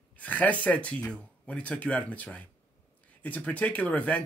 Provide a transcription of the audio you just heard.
chesed to you when he took you out of Mitzrayim. It's a particular event.